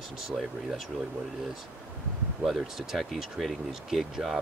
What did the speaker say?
And slavery, that's really what it is. Whether it's the techies creating these gig jobs.